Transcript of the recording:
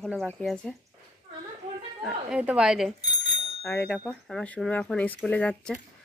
এখনো বাকি আছে। এই তো বাইরে। আর এই দেখো আমার শুনু এখন স্কুলে যাচ্ছে।